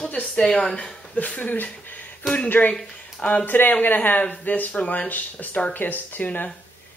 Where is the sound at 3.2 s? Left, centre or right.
Left.